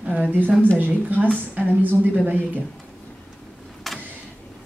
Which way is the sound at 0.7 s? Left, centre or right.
Right.